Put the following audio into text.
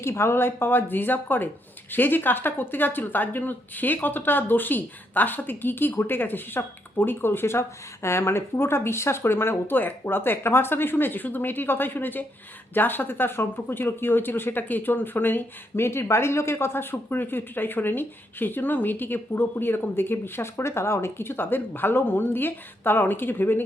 কি ভালো লাইফ পাওয়া ডিজার্ভ করে? সে যে কাজটা করতে যাচ্ছিল তার জন্য সে কতটা দোষী, তার সাথে কি কি ঘটে গেছে, সেসব মানে পুরোটা বিশ্বাস করে, মানে ওরা তো একটা ভার্সানই শুনেছে, শুধু মেয়েটির কথাই শুনেছে, যার সাথে তার সম্পর্ক ছিল কী হয়েছিল সেটা কে শোনেনি, মেয়েটির বাড়ির লোকের কথা পুরোটাই শোনেনি। সেই জন্য মেয়েটিকে পুরোপুরি এরকম দেখে বিশ্বাস করে তারা অনেক কিছু তাদের ভালো মন দিয়ে তারা অনেক কিছু ভেবে।